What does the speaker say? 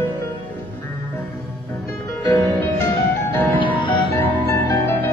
(no speech)